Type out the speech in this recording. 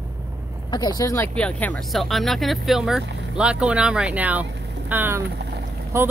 Okay, she doesn't like to be on camera, so I'm not going to film her. A lot going on right now. Hold